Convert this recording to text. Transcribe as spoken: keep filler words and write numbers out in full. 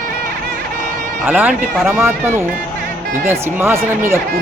అలాంటి పరమాత్మను నిన్న సింహాసనం మీద.